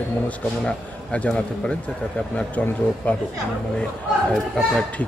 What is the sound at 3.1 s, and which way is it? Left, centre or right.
Speech, left.